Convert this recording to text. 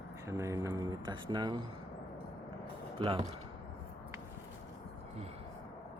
Siya na yung namimitas ng plum.